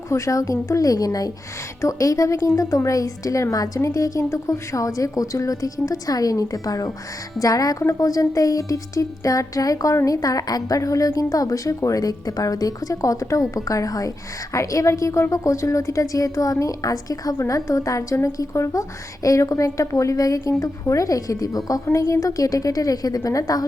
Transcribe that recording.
খোসাও কিন্তু লেগে নাই। তো এইভাবে কিন্তু তোমরা স্টিলের মাজনি দিয়ে কিন্তু খুব সহজে কচুরলতি কিন্তু ছাড়িয়ে নিতে পারো। যারা এখনও পর্যন্ত এই টিপসটি ট্রাই করনি তারা একবার হলেও কিন্তু অবশ্যই করে দেখতে পারো, দেখো যে কতটা উপকার হয়। আর এবার কি করব, কচুরলতিটা যেহেতু আমি আজকে খাবো না, তো তার জন্য কি করব, এইরকম একটা পলি ব্যাগে কিন্তু ভরে রেখে দিব। কখনোই কিন্তু কেটে কেটে রেখে দেবে না, তাহলে।